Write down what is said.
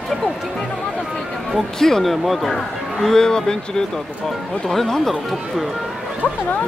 結構大きめの窓ついてます。大きいよね、窓。上はベンチレーターとか、あとあれなんだろう、トップ。トップなん